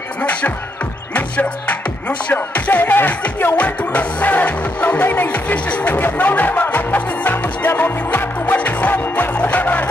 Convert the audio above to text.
No chão, no chão, no chão. Já é assim que eu entro na cena. Não tem nem fichas porque não leva. Após anos de anonimato, este roubo.